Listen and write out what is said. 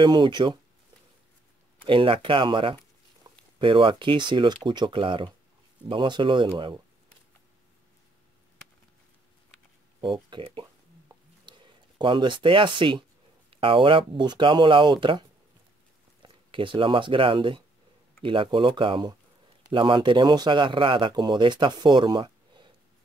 Mucho en la cámara, pero aquí sí lo escucho claro. Vamos a hacerlo de nuevo. Ok. Cuando esté así, ahora buscamos la otra, que es la más grande, y la colocamos. La mantenemos agarrada como de esta forma.